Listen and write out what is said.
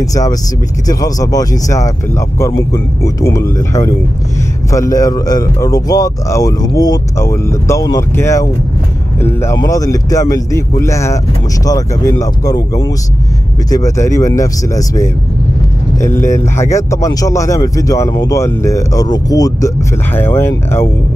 ساعة، بس بالكتير خالص 24 ساعة في الأبقار ممكن وتقوم الحيوان يقوم. فالرقاد أو الهبوط أو ال downer cow، الأمراض اللي بتعمل دي كلها مشتركة بين الأبقار والجاموس، بتبقى تقريبا نفس الأسباب. الحاجات طبعا ان شاء الله هنعمل فيديو على موضوع الرقود في الحيوان أو.